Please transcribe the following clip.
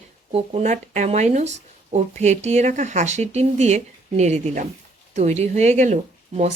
Coconut aminos ও ফেটিয়ে রাখা হাঁসের ডিম দিয়ে নেড়ে দিলাম। তৈরি হয়ে গেল।